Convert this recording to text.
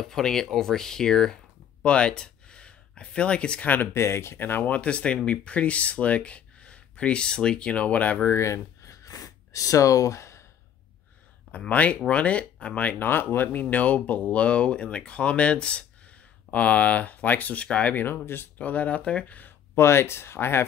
Putting it over here, but I feel like it's kind of big, and I want this thing to be pretty slick, pretty sleek, you know, whatever. And so I might run it, I might not. Let me know below in the comments. Like, subscribe, you know, just throw that out there. But I have